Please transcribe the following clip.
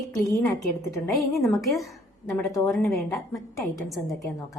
Clean ആക്കി എടുത്തിട്ടുണ്ട്. ഇനി നമുക്ക് നമ്മുടെ തോരന് വേണ്ട മറ്റ് ഐറ്റംസ് എന്തൊക്കെയാണെന്ന് നോക്കാം.